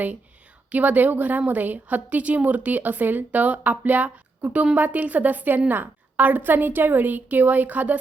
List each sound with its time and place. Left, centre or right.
0.7 s a woman's voice: right